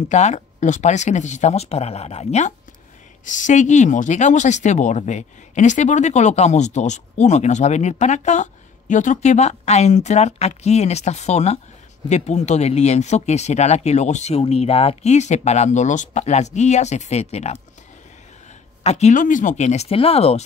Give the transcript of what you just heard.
Los pares que necesitamos para la araña. Seguimos, llegamos a este borde. En este borde colocamos dos, uno que nos va a venir para acá y otro que va a entrar aquí en esta zona de punto de lienzo, que será la que luego se unirá aquí, separando las guías, etcétera. Aquí lo mismo que en este lado.